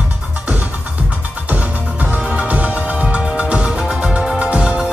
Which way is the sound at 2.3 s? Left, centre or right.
Right.